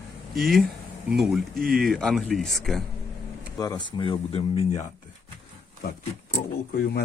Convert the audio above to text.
І 0. І англійське. Зараз ми його будемо міняти. Так, тут проволокою у мене.